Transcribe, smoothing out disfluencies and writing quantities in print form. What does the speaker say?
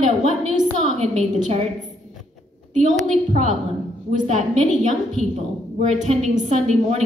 Out what new song had made the charts. The only problem was that many young people were attending Sunday morning.